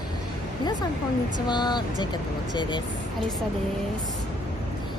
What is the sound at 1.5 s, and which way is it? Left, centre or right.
Speech, centre.